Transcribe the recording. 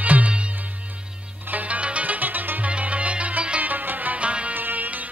(no speech)